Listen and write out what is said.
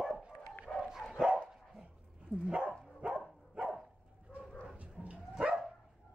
(no speech)